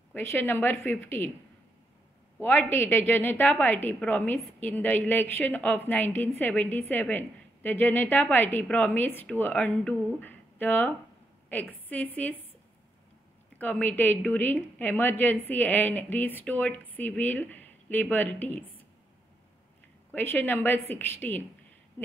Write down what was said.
Question number 15. What did the Janata Party promise in the election of 1977? The Janata Party promised to undo the excesses committed during emergency and restored civil liberties. Question number 16.